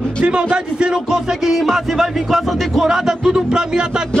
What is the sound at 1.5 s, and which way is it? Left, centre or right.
A man's voice, centre.